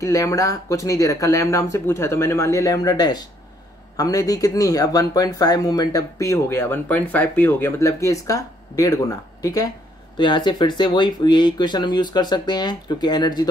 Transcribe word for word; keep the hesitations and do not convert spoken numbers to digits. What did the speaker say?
Lambda कुछ नहीं दे रखा, लैम्डा हमसे पूछा है तो मैंने मान लिया लैम्डा डैश, हमने दी कितनी, अब one point five momentum P हो गया, one point five P हो गया, मतलब कि इसका डेढ़ गुना, ठीक है। तो यहाँ से फिर से वही ये इक्वेशन हम यूज कर सकते हैं क्योंकि एनर्जी तो।